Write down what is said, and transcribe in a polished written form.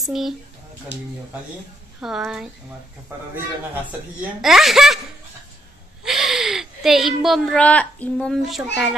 Sngi. Kali yo kali. Hooid. Amat ka Ferrari nga hasat hi ïing. Te i mom ro, i mom shongkai.